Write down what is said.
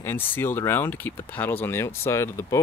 and sealed around to keep the paddles on the outside of the boat.